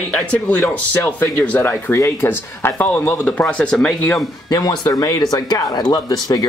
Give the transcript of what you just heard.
I typically don't sell figures that I create because I fall in love with the process of making them. Then once they're made, it's like, God, I love this figure.